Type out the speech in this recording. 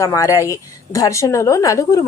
మారాయి. ఘర్షణలో నలుగురు.